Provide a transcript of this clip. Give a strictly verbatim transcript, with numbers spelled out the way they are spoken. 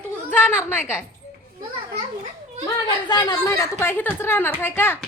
तू जाणार नाही काय? माघारी जाणार नाही का तू? काय इथंच राहणार आहे का?